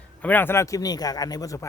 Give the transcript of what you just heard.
เอาพี่น้องสำหรับคลิปนี้ก็อันในบทสุภาพ